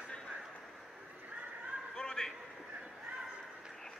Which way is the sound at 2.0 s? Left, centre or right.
Centre.